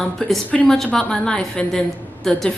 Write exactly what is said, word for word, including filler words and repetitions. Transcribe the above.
Um, it's pretty much about my life and then the different.